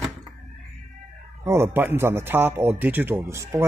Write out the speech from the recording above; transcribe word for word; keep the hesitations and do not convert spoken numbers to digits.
All the buttons on the top, all digital display.